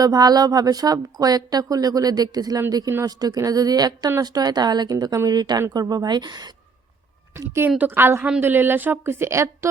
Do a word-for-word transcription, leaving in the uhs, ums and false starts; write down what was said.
ভালোভাবে সব কয়েকটা খুলে খুলে দেখতেছিলাম, দেখি নষ্ট কিনা। যদি একটা নষ্ট হয় তাহলে কিন্তু আমি রিটার্ন করব ভাই। কিন্তু আলহামদুলিল্লাহ সব কিছু এত।